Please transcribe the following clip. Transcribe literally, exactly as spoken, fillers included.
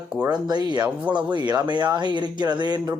குழந்தை எவ்வளவு இளமையாக இருக்கிறது என்று.